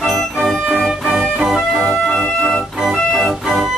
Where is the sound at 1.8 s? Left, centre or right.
Centre.